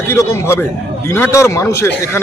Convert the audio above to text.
একই রকমভাবে দিনহাটার মানুষের এখানে।